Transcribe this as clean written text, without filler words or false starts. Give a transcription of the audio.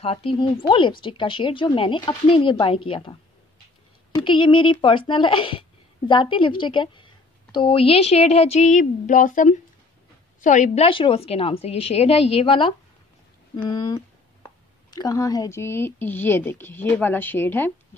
दिखाती हूँ वो लिपस्टिक का शेड जो मैंने अपने लिए बाय किया था, क्योंकि ये मेरी पर्सनल है, ज़ाती लिपस्टिक है। तो ये शेड है जी ब्लश रोज़ के नाम से ये शेड है, ये वाला। कहाँ है जी, ये देखिए ये वाला शेड है।